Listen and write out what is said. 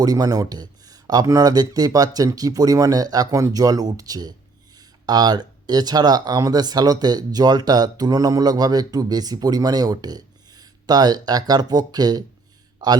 পরিমাণে ওঠে। আপনারা দেখতেই পাচ্ছেন কি পরিমাণে এখন জল উঠছে। আর এছাড়া আমাদের শ্যালোতে জলটা তুলনামূলকভাবে একটু বেশি পরিমাণে ওঠে, তাই একার পক্ষে।